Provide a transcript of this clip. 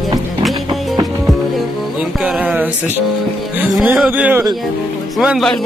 Em caraças. Meu Deus. Mano, vais.